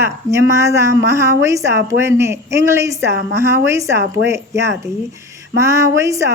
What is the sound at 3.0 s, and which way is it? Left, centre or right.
Speech, right.